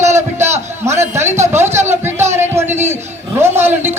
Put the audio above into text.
బిడ్డ, మన దళిత బహుజనుల బిడ్డ అనేటువంటిది రోమాలు.